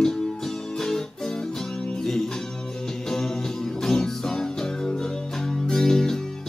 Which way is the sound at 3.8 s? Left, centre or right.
Centre.